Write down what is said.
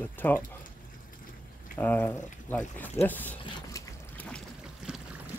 The top like this.